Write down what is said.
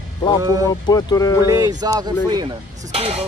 Plapumă, pătură, ulei, zahăr, ulei. Făină. Se schimbă.